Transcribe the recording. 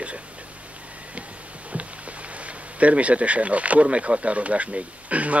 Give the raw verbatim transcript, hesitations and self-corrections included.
Természetesen a kormeghatározás még.